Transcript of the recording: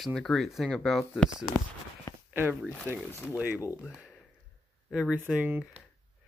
And the great thing about this is everything is labeled. Everything.